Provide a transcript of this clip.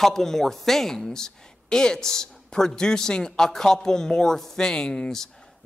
Couple more things. It's producing a couple more things.